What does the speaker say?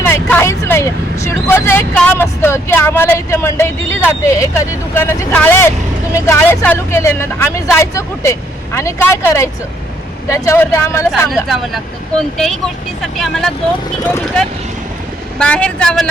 नाही, काहीच नाही. सिडकोचं एक काम असतं की आम्हाला इथे मंडई दिली जाते, एखादी दुकानाचे गाळे आहेत, तुम्ही गाळे चालू केले ना, आम्ही जायचं कुठे आणि काय करायचं त्याच्यावरती आम्हाला सांगा. चालत जावं लागतं. कोणत्याही गोष्टीसाठी आम्हाला 2 किलोमीटर बाहेर जावं.